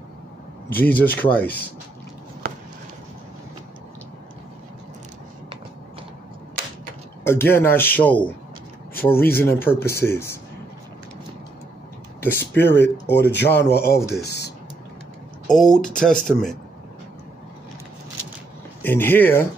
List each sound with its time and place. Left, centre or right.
0.7 s a man's voice: centre
2.4 s a sound: right
7.2 s a man's voice: centre
12.2 s a man's voice: centre
13.1 s speech: left
15.4 s speech: centre
18.8 s a man's voice: centre